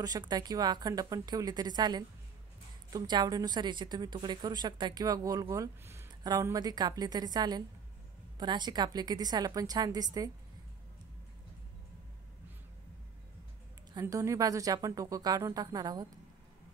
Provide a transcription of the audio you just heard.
करू शकता किंवा अखंड पण ठेवली तरी चालेल. तुमच्या आवडीनुसार याचे तुम्ही तुकडे करू शकता किंवा गोल गोल राऊंडमध्ये कापले तरी चालेल, पण अशी कापले की दिसायला पण छान दिसते. आणि दोन्ही बाजूचे आपण टोकं काढून टाकणार आहोत.